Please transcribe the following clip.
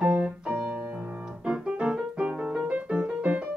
(no speech)